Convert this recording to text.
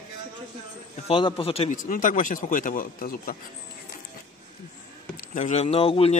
Soczewicy. Woda po soczewicy. No tak właśnie smakuje ta zupka. Także no ogólnie.